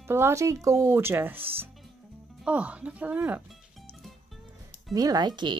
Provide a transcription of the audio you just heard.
Bloody gorgeous. Oh, look at that. Me likey.